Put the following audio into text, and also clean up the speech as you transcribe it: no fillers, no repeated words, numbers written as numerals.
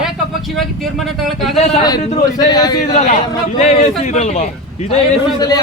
ಏಕಪಕ್ಷೀಯವಾಗಿ ತೀರ್ಮಾನ ತಗೊಳಕ್ ಇದೇ ಸಾಹೇಬ್ರಿದ್ರು, ಇದೇ AC ಇದ್ರಲ್ಲ, ಇದೇ AC ಇದ್ರಲ್ವಾ, ಇದೇ AC.